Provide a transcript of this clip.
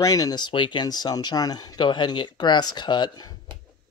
Raining this weekend, so I'm trying to go ahead and get grass cut.